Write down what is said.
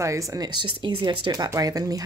Those, and it's just easier to do it that way than me.